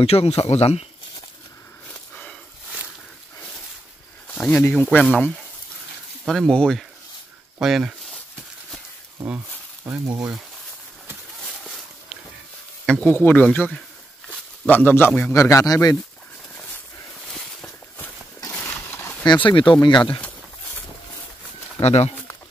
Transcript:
Trước không sợ có rắn. Anh nhà đi không quen nóng. Toát hết mồ hôi. Quay lên này. Toát hết mồ hôi rồi. Em khua khua đường trước. Đoạn rậm rậm kìa, em gạt gạt hai bên. Hay em xách mì tôm anh gạt cho. Gạt được không?